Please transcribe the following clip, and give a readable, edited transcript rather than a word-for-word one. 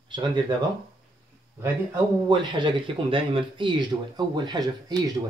اش غندير دابا؟ غادي أول حاجة قلت لكم دائما في اي جدول، أول حاجة في اي جدول.